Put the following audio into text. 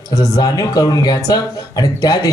त्याचं जाणीव करून घ्यायचं आणि त्या.